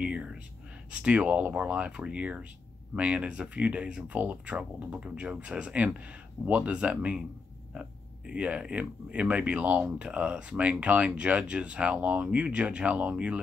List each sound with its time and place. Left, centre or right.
0.0 s whispering: centre
1.0 s speech: centre